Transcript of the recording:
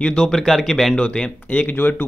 ये दो प्रकार के बैंड होते हैं, एक जो है 2.